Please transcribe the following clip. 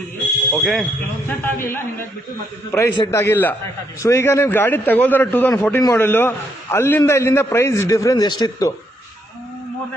Okay. ಕೆಲವೊಂದು set ಆಗಲಿಲ್ಲ, ಹಿಂಗಾಗಿ ಬಿಟ್ಟು ಮತ್ತೆ. ಪ್ರೈಸ್ ಸೆಟ್ ಆಗಿಲ್ಲ. ಸೊ ಈಗ ನೀವು ಗಾಡಿ ತಗೊಳ್ದಾರೆ 2014 ಮಾಡಲು, ಅಲ್ಲಿಂದ ಇಲ್ಲಿಂದ ಪ್ರೈಸ್ ಡಿಫ್ರೆನ್ಸ್ ಎಷ್ಟಿತ್ತು? ಮೋರ್.